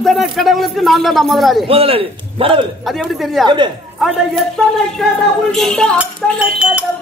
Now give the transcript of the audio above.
அத்தனை கடவுளுக்கு நான் தான் முதலாளி. முதலாளி கடவுள். அது எப்படி தெரியும்? எப்படி? அட எத்தனை கடவுள் இந்த அத்தனை கடவுள்.